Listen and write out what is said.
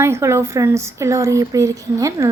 Hi hello friends, எல்லோரும் எப்படி இருக்கீங்க?